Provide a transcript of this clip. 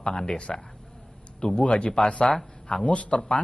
Lapangan desa. Tubuh Haji Pasa hangus terpanggang.